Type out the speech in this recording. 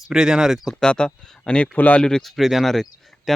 Spray देणार आहेत फक्त आता आणि एक फुलं आल्यावर एक स्प्रे देणार आहेत.